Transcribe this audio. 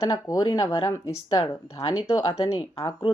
తన కోరిన వరం ఇస్తాడు. దానితో అతని.